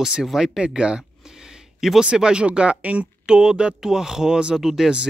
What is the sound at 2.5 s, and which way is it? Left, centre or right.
Speech, right.